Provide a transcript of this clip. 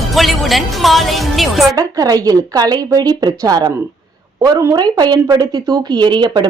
பொலிவுடன் மாலை நியூஸ். கடற்கரையில் கலைவழி பிரச்சாரம். ஒரு முறை பயன்படுத்தி தூக்கி எறியப்படும்.